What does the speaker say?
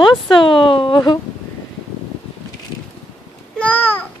Oso. No.